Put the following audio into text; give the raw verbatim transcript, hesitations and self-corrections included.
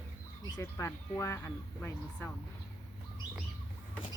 นี่ใส่ปานคั่วอันไว้มื้อเช้านี่